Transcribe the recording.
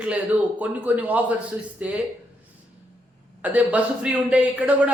లేదు. కొన్ని కొన్ని ఆఫర్స్ ఇస్తే, అదే బస్సు ఫ్రీ ఉంటే ఇక్కడ కూడా.